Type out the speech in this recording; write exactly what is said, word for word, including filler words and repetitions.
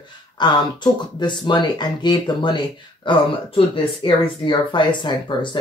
um, took this money and gave the money um, to this Aries, Leo, fire sign person.